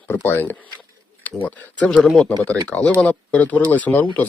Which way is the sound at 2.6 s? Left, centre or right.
Centre.